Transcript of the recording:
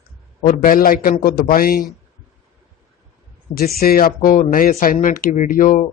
और bell icon को दबाएं, जिससे आपको नए असाइनमेंट की वीडियो।